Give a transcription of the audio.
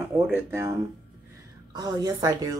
Ordered them. Oh, yes, I do.